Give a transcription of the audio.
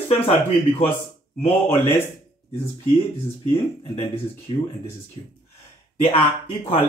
Firms are doing because more or less, this is P, this is P, and then this is Q, and this is Q. They are equal.